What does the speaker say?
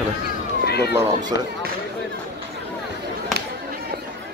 Buradalar hamısı.